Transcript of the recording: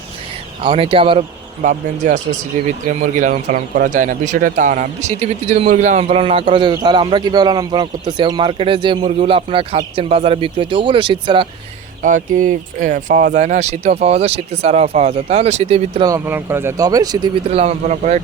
অনেকে আবার ভাববেন যে আসলে শীতের ভিতরে মুরগি লালন পালন করা যায় না, বিষয়টা তা না। শীতের ভিতরে যদি মুরগি লালন পালন না করা যেত তাহলে আমরা কীভাবে লালন পালন করতেছি? এবং মার্কেটে যে মুরগিগুলো আপনারা খাচ্ছেন, বাজারে বিক্রি হচ্ছে, ওগুলো শীত ছাড়া কি পাওয়া যায় না? শীতেও পাওয়া যায়, শীতে ছাড়াও পাওয়া যায়। তাহলে শীতের ভিতরে লালন পালন করা যায়। তবে শীতের ভিতরে লালন পালন করা।